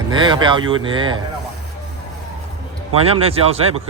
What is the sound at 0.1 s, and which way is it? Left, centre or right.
Speech, centre.